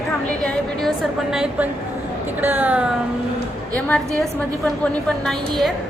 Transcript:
थांबलेली आहे. BDO sir पण नाहीत, पण तिकडं MRGSमध्ये पण कोणी पण नाही आहे.